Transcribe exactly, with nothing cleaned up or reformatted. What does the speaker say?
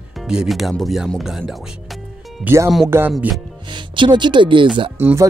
Byebigambo bya muganda we byamugambye. Kino kitegeeza nva.